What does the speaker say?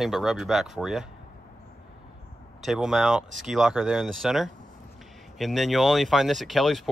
But rub your back for you. Table mount, ski locker there in the center. And then you'll only find this at Kellisport.